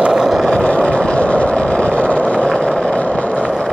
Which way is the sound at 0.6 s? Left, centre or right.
Left.